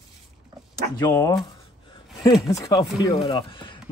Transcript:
Ja, det ska han få göra.